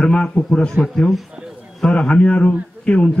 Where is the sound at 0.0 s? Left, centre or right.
Left.